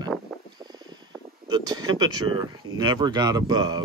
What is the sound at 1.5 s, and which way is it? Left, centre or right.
Speech, centre.